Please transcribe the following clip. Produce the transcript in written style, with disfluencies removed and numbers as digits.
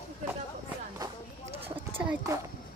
Acha, acha.